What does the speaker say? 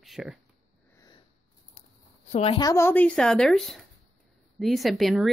Sure. So I have all these others. These have been